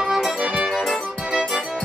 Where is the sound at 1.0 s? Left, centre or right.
Centre.